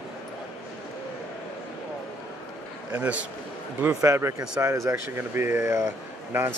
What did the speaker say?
And this blue fabric inside is actually going to be a non.